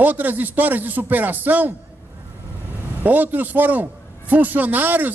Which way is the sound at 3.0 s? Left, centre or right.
Right.